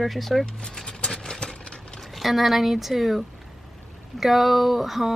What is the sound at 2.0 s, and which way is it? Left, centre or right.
Speech, centre.